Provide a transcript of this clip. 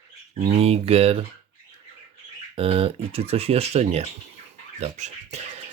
Niger. I czy coś jeszcze? Nie. Dobrze.